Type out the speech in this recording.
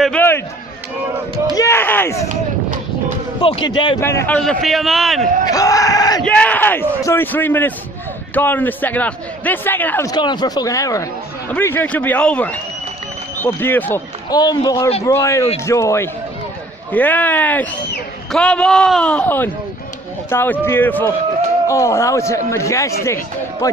Yes! Fucking Derry Bennett, how does it feel, man? Come on! Yes! 33 minutes gone in the second half. This second half's gone on for a fucking hour. I'm pretty sure it should be over. But beautiful. Unbridled joy. Yes! Come on! That was beautiful. Oh, that was majestic. By